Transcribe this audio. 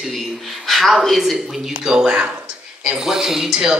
To you, how is it when you go out? And what can you tell